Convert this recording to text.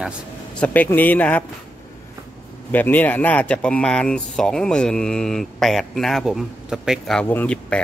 สเปคนี้นะครับ แบบนี้นะน่าจะประมาณ 28,000 นะครับผมสเปควง